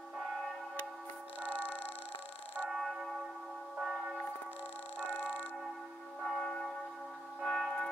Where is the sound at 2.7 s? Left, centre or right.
Centre.